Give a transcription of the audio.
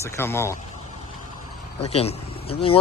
To come on. Freaking everything works.